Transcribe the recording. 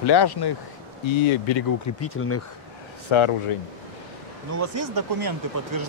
Пляжных и берегоукрепительных сооружений. Ну, у вас есть документы, подтверждающие?